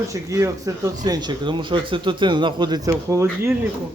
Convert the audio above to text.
І окситоцинчик, тому що окситоцин знаходиться в холодильнику.